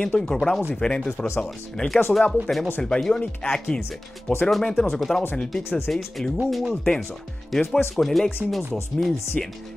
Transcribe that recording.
Incorporamos diferentes procesadores. En el caso de Apple tenemos el Bionic A15. Posteriormente nos encontramos en el Pixel 6 el Google Tensor y después con el Exynos 2100.